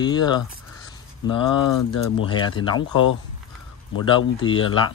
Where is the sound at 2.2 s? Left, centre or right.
Centre.